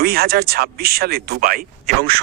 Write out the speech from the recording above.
2026 সালে দুবাই এবং।